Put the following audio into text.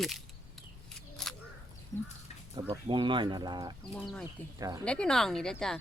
กับบักม่วงน้อยนั่นล่ะ ม่วงหน่อยติ จ้ะ ได้พี่น้องนี่เด้อจ้ะ